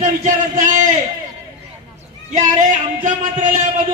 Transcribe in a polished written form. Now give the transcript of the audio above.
विचारायचा आहे की अरे, आमच्या मंत्रालयामधून.